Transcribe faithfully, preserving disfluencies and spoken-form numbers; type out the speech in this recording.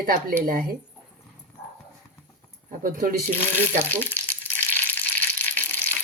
तापलेलं आहे. आपण थोडीशी मोहरी टाकू.